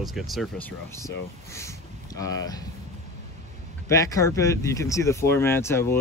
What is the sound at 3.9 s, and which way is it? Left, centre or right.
Speech, centre.